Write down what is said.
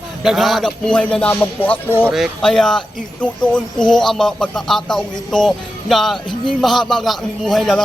Naghahanap buhay na naman po ako. Correct. Kaya itutuon ko ho ang mga pagkakataong ito na hindi mahaba ang aking buhay na.